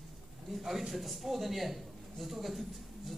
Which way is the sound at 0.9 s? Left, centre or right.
Centre.